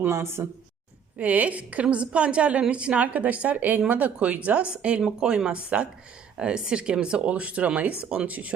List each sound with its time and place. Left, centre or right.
0.0 s speech: right
1.2 s a woman's voice: right